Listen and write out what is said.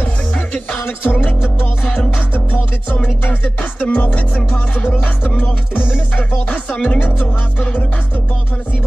Look at Onyx, told him lick the balls, had him just appalled. Did so many things that pissed him off, it's impossible to list them all. And in the midst of all this, I'm in a mental hospital with a crystal ball, trying to see what.